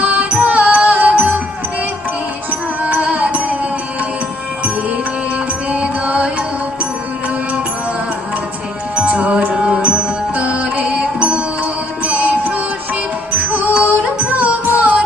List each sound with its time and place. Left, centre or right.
0.0 s music: right
2.5 s music: right
5.7 s music: right
9.0 s music: right